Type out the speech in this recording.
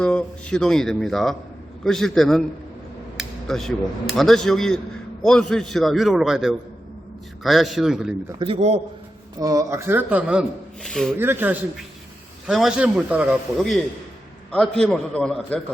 시동이 됩니다. 끄실 때는 끄시고 반드시 여기 on 스위치가 위로 올라가야 돼요. 가야 시동이 걸립니다. 그리고 악셀레터는 이렇게 사용하시는 분에 따라 갖고 여기 RPM을 조정하는 악셀레터.